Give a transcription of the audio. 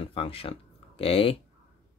Function. Okay?